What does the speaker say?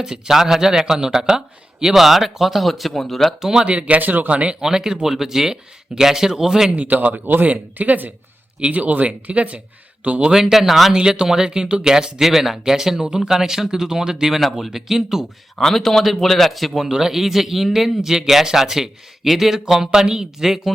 আছে, 4051 টাকা। এবার কথা হচ্ছে বন্ধুরা, তোমাদের গ্যাসের ওখানে অনেকের বলবে যে গ্যাসের ওভেন নিতে হবে, ওভেন, ঠিক আছে, এই যে ওভেন, ঠিক আছে। তো ওভেনটা না নিলে তোমাদের কিন্তু গ্যাস দেবে না, গ্যাসের নতুন কানেকশন কিন্তু তোমাদের দেবে না বলবে। কিন্তু আমি তোমাদের বলে রাখছি বন্ধুরা, এই যে ইন্ডিয়ান যে গ্যাস আছে, এদের কোম্পানি যে কোনো